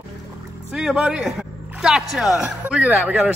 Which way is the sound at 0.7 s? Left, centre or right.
Centre.